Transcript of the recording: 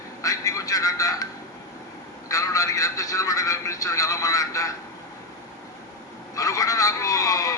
ఆయన దిగి వచ్చాడంట కలవడానికి, ఎంత సినిమాటోగ్రఫీ మినిస్టర్ కలవమనంట. తను కూడా నాకు.